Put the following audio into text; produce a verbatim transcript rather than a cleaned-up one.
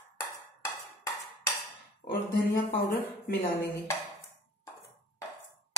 और धनिया पाउडर मिला लेंगे।